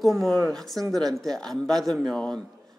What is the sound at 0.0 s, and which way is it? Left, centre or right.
Speech, centre.